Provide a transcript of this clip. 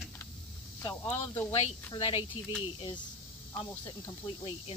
So all of the weight for that ATV is almost sitting completely in